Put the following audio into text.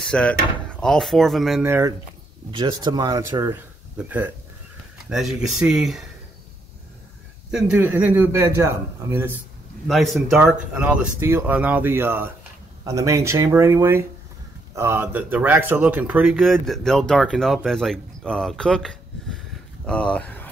Set all four of them in there just to monitor the pit. And as you can see, it didn't do a bad job. I mean, it's nice and dark on all the steel, on all the on the main chamber anyway. The racks are looking pretty good. They'll darken up as I cook.